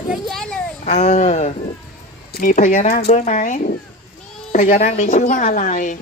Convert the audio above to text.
เยอะแยะเลย เออ มีพญานาคด้วยไหม พญานาคนี้ชื่อว่าอะไร?